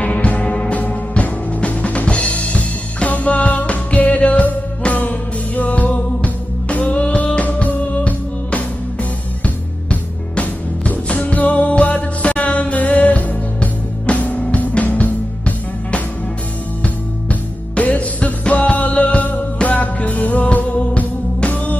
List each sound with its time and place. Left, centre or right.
0.0 s music: left
10.9 s music: left